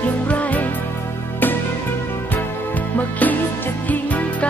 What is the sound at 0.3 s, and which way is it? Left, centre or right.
Music, left.